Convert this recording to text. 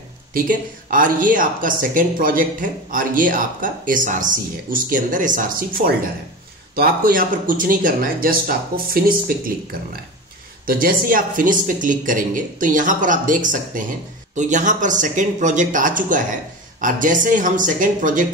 ठीक है। और ये आपका सेकेंड प्रोजेक्ट है और ये आपका SRC है, उसके अंदर SRC folder है। तो आपको यहाँ पर कुछ नहीं करना है, जस्ट आपको फिनिश पे क्लिक करना है। तो जैसे ही आप फिनिश पे क्लिक करेंगे तो यहाँ पर आप देख सकते हैं, तो यहाँ पर सेकेंड प्रोजेक्ट आ चुका है। और जैसे ही हम सेकेंड प्रोजेक्ट